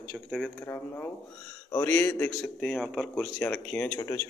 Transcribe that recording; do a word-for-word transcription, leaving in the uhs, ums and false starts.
बच्चों की तबीयत खराब ना हो। और ये देख सकते हैं यहाँ पर कुर्सियाँ रखी हैं छोटे छोटे।